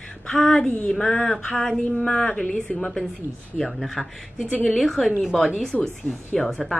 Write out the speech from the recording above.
ผ้าดีมาก ผ้านิ่มมากลิลลี่ซื้อมาเป็นสีเขียวนะคะ จริงๆลิลลี่เคยมีbodysuit สีเขียวสไต